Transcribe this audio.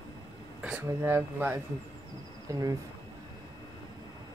So we have might have been.